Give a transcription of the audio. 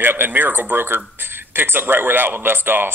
Yep, and Miracle Broker picks up right where that one left off.